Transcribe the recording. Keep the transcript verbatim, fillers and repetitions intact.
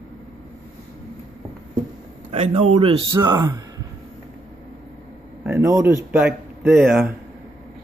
I notice, uh, I noticed back there.